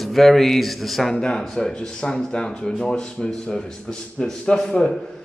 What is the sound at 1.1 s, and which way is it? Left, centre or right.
Speech, centre.